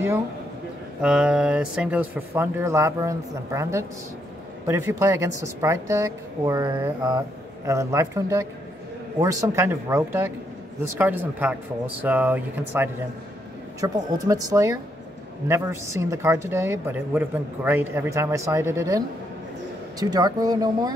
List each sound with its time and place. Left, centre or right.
1.0 s a woman's voice: centre